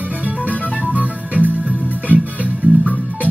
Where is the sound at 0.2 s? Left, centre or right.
Right.